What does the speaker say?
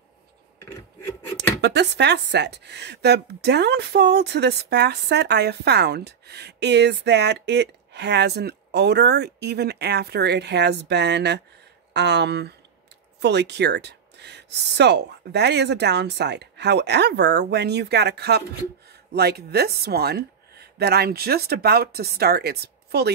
But this FastSet, the downfall to this FastSet I have found is that it has an odor even after it has been fully cured. So that is a downside. However, when you've got a cup like this one that I'm just about to start, it's fully